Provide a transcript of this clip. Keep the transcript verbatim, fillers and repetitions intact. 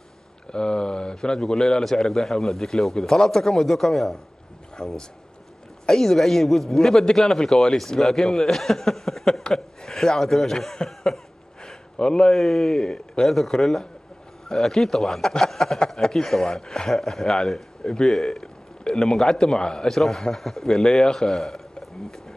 آه في ناس بيقول لي لا لا سعرك ده إحنا بنديك له وكده. طلبت كم ودوك كم يا محمد موسى؟ اي زول اي يقول دي بديك أنا في الكواليس، لكن في عملت إيه شنو؟ والله غيرت الكوريلا؟ أكيد طبعا، أكيد طبعا. يعني في لما قعدت مع أشرف قال لي يا أخي.